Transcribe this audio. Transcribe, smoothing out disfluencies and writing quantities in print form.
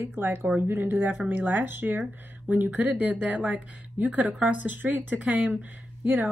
Like, or you didn't do that for me last year when you could have did that. Like, you could have crossed the street to came,